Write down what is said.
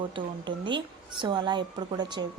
పోతూ ఉంటుంది. సో అలా ఎప్పుడు కూడా చేయకూడదు.